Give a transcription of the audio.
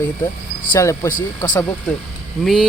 इथं शाळेपाशी कसा बघतोय मी.